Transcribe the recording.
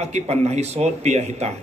A kipanna hi sawtpi ahi ta.